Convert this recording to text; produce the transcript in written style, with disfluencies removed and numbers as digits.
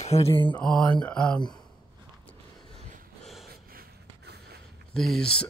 Putting on these